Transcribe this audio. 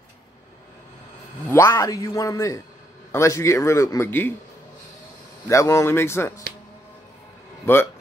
Why do you want him there? Unless you're getting rid of McGee. That would only make sense. But